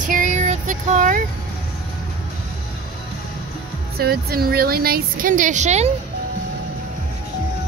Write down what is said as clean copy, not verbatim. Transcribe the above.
Interior of the car. So it's in really nice condition.